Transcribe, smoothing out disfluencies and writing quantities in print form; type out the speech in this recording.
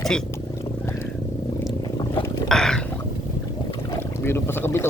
Meron pa sa kabila.